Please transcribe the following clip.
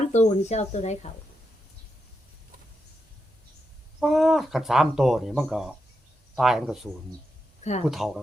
มตัวนี่จะเอาตัวใดเขา ป๊าดคันสามตัวนี่มันก็ตายมันก็ศูนย์ ค่ะ ผู้เฒ่าก็